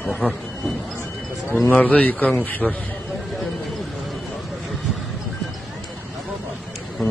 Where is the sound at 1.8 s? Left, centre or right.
Centre.